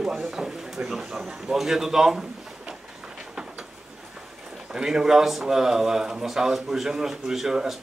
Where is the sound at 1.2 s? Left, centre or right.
Centre.